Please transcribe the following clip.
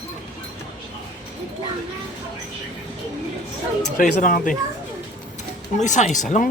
Isa-isa lang ate. Isa-isa lang.